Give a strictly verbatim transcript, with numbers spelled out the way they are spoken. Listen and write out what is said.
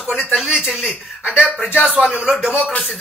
కొన్ని తల్లి చెల్లి అంటే ప్రజాస్వామ్యంలో డెమోక్రసీ.